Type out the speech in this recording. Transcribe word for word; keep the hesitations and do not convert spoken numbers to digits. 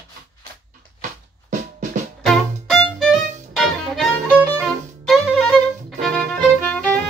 (no speech)